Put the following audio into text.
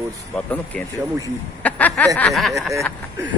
Botando quente. Chama o Gi.